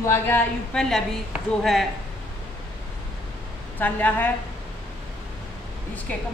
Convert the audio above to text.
आ गया, यू पहले भी जो है चाल्या है, इसके।